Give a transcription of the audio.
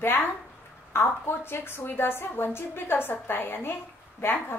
Bank आपको check सुविधा से वंचित भी कर सकता है, यानी बैंक।